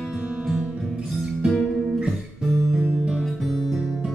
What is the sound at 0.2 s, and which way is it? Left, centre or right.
Music, right.